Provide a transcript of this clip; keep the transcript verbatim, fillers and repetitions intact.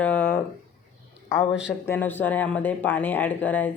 आवश्यकतेनुसार ह्यामध्ये पाणी ॲड करायचं.